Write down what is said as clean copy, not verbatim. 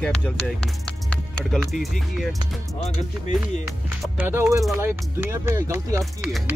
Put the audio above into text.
Cap जल जाएगी। But गलती इसी की है। हाँ गलती मेरी है। पैदा हुए लाइफ दुनिया पे गलती आपकी है।